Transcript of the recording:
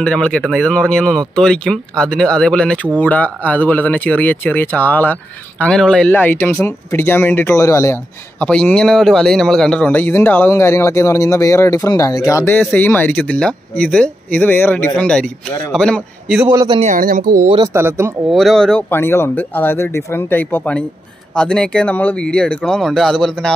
നമ്മൾ കിട്ടുന്നത്. ഇതെന്ന് പറഞ്ഞു കഴിഞ്ഞാൽ നൊത്തോലിക്കും അതിന് അതേപോലെ തന്നെ ചൂട, അതുപോലെ തന്നെ ചെറിയ ചെറിയ ചാള, അങ്ങനെയുള്ള എല്ലാ ഐറ്റംസും പിടിക്കാൻ വേണ്ടിയിട്ടുള്ളൊരു വലയാണ്. അപ്പോൾ ഇങ്ങനെ ഒരു വലയും നമ്മൾ കണ്ടിട്ടുണ്ട്. ഇതിന്റെ അളവും കാര്യങ്ങളൊക്കെ എന്ന് പറഞ്ഞു കഴിഞ്ഞാൽ വേറെ ഡിഫറെന്റ് ആയിരിക്കും, അതേ സെയിം ആയിരിക്കത്തില്ല, ഇത് വേറെ ഡിഫറെന്റ് ആയിരിക്കും. അപ്പം നമ്മൾ ഇതുപോലെ തന്നെയാണ് നമുക്ക് ഓരോ സ്ഥലത്തും ഓരോരോ പണികളുണ്ട്. അതായത് different type of പണി, അതിനെയൊക്കെ നമ്മൾ വീഡിയോ എടുക്കണമെന്നുണ്ട്. അതുപോലെ തന്നെ.